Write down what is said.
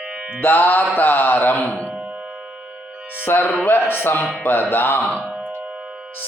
தாதாரம் சர்வ சம்பதாம்.